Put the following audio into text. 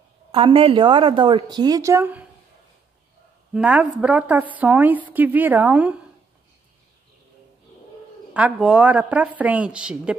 A melhora da orquídea nas brotações que virão agora para frente.